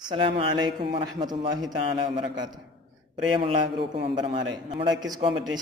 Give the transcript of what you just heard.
അസ്സലാമു അലൈക്കും വറഹ്മത്തുള്ളാഹി തആല വബറകാതുഹു. പ്രിയമുള്ള ഗ്രൂപ്പ് മെമ്പർമാരെ, നമ്മുടെ ക്വിസ് കോമ്പറ്റീഷൻ.